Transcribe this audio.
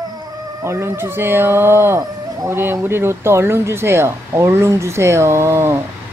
얼른 주세요. 우리 로또 얼른 주세요. 얼른 주세요.